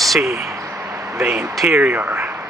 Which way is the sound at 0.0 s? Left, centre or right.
Centre.